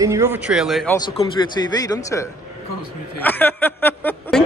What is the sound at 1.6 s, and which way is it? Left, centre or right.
Speech, centre.